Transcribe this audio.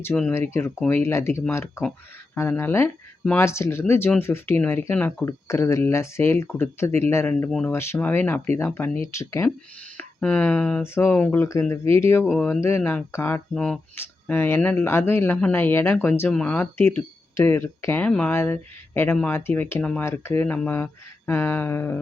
June வரைக்கும் இருக்கும், வெயில் அதிகமாக இருக்கும். அதனால் மார்ச்லேருந்து ஜூன் 15 வரைக்கும் நான் கொடுக்கறதில்ல, சேல் கொடுத்ததில்ல. 2-3 வருஷமாகவே நான் அப்படி தான் பண்ணிகிட்ருக்கேன். ஸோ உங்களுக்கு இந்த வீடியோ வந்து நான் காட்டணும் என்ன, அதுவும் இல்லாமல் நான் இடம் கொஞ்சம் மாற்றிட்டு இருக்கேன். இடம் மாற்றி வைக்கணுமா இருக்குது. நம்ம.